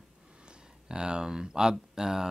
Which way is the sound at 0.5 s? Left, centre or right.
Right.